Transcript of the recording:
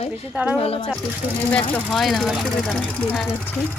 বেশি তাড়াহুড়ো করছে। একটা হয় না, অসুবিধা। বেরিয়ে যাচ্ছে।